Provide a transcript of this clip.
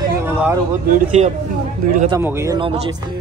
बाहर बहुत भीड़ थी, अब भीड़ ख़त्म हो गई है 9 बजे।